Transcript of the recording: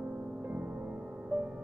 (no speech)